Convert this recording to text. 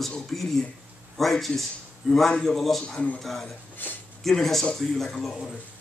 Obedient, righteous, reminding you of Allah subhanahu wa ta'ala, giving herself to you like Allah ordered.